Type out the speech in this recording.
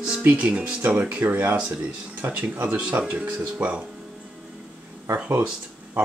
Speaking of stellar curiosities, touching other subjects as well, our host,